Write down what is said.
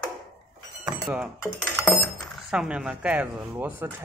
这个上面的盖子螺丝拆。